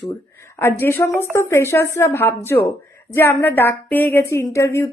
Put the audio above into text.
আর যে সমস্ত ফ্রেশার্সরা ভাবছো যে আমরা ডাক পেয়ে গেছি, ইন্টারভিউ।